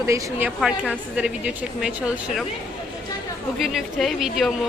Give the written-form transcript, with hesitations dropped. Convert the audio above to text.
Değişimini yaparken sizlere video çekmeye çalışırım. Bugünlük de videomu